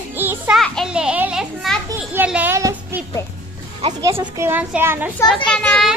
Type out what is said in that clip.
Isa, el de él es Mati y el de él es Pipe. Así que suscríbanse a nuestro canal.